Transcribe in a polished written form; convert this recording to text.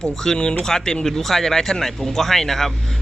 ผมคืนเงินลูกค้าเต็มหรือลูกค้าอยากได้ท่านไหนผมก็ให้นะครับ